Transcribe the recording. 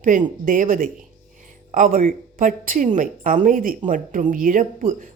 பெண் தேவதை. அவள் பற்றின்மை, அமைதி மற்றும் இழப்பு.